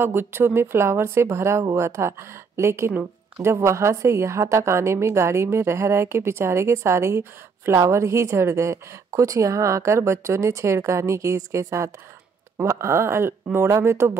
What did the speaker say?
गुच्छों में फ्लावर से भरा हुआ था, लेकिन जब वहाँ से यहाँ तक आने में गाड़ी में रह रह के बेचारे के सारे ही फ्लावर ही झड़ गए। कुछ यहाँ आकर बच्चों ने छेड़खानी की इसके साथ। वहाँ अल्मोड़ा में तो।